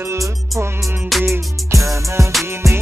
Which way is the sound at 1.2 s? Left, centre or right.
Right.